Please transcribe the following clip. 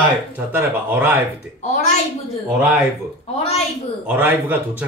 자, 따라해봐. Arrived. Arrived. Arrive. Arrive. Arrive가.